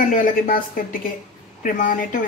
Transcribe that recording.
ඔයාලගේ බාස්කට් එකේ ප්‍රමාණයට.